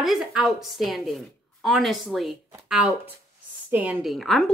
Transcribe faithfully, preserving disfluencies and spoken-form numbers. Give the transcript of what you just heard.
That is outstanding. Honestly, outstanding. I'm